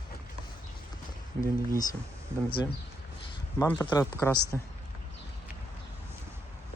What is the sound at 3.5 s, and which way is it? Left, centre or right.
Speech, centre.